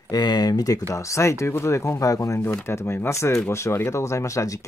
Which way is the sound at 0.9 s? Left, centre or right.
Left.